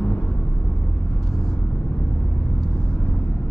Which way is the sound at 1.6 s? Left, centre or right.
Centre.